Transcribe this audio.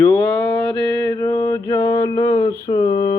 জোয়ারের জল।